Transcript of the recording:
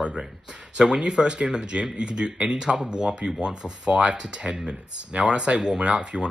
Program. So when you first get into the gym, you can do any type of warm-up you want for 5 to 10 minutes. Now, when I say warming up, if you want